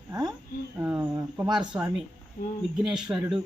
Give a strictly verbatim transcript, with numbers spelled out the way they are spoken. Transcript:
ఆ, ఆ, కుమారస్వామి, విఘ్నేశ్వరుడు.